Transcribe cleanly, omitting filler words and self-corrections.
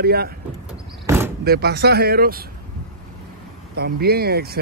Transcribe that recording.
Área de pasajeros también.